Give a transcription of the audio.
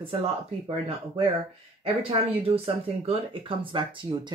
Because a lot of people are not aware. Every time you do something good, it comes back to you.